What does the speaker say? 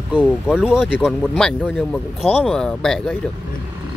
Cầu có lũa chỉ còn một mảnh thôi nhưng mà cũng khó mà bẻ gãy được.